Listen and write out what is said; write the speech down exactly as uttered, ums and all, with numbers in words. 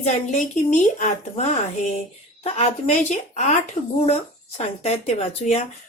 जाणले की मी आत्मा आहे. तर आत्म्याचे आठ गुण सांगतायत, ते वाचूया.